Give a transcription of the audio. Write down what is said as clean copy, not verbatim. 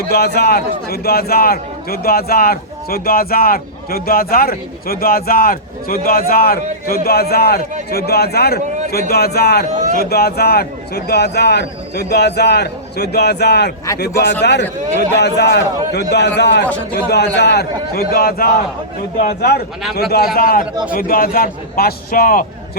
14,000, 14,000, 14,000, 14,000, 14,000, 14,000, 14,000, 14,000, 14,000, 14,000, 14,000, 14,000, 14,000, 14,000, 14,000, 14,000, 14,000, 14,000, 14,000, 14,500।